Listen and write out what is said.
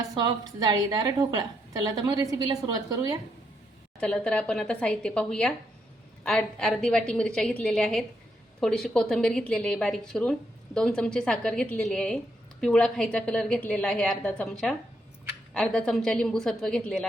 Soft जाळीदार ढोकळा. चला तर मग रेसिपीला सुरुवात करूया. चला तर आपण आता साहित्य पाहूया. अर्धी वाटी मिरच्या घेतलेल्या आहेत, थोडीशी कोथिंबीर घेतलेली आहे बारीक चिरून, 2 चमचे साखर घेतलेली आहे, पिवळा खायचा कलर घेतलेला आहे अर्धा चमचा, अर्धा चमचा लिंबू सत्व घेतलेला.